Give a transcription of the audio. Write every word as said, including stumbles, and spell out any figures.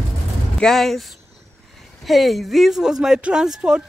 Guys, hey, this was my transport.